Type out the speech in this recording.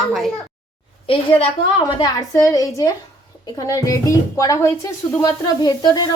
হয়। এই যে দেখো আমাদের আর্টসের এই যে এখানে রেডি করা হয়েছে, শুধুমাত্র ভেতরের।